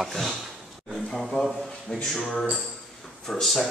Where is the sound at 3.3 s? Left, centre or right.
Centre.